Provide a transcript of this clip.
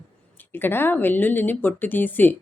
ఇక్కడ వెల్లుల్లిని పొట్టు తీసి.